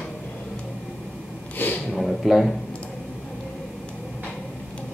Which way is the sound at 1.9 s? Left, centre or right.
Centre.